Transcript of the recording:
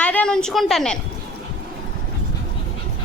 Iron ఉంచుకుంటాను నేను.